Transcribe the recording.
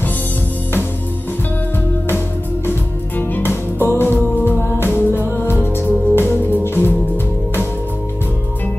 Oh, I love to look at you.